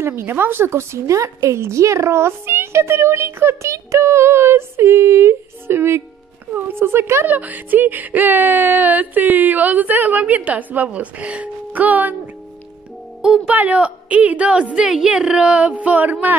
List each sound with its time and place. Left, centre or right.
0.0 s speech: right
13.5 s a woman's voice: centre